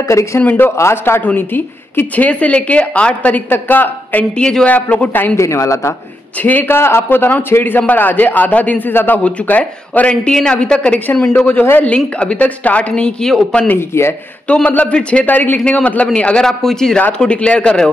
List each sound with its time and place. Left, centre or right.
0.1 s a woman's voice: left
0.4 s a man's voice: left
0.7 s a woman's voice: left
4.4 s a man's voice: centre
4.6 s a woman's voice: left
5.4 s a woman's voice: left
6.4 s a man's voice: left; by 11.0 s centre
11.3 s a woman's voice: left
13.7 s a man's voice: left
14.5 s a woman's voice: left
16.4 s a man's voice: centre